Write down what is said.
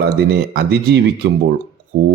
അതിനെ അതിജീവിക്കുമ്പോൾ.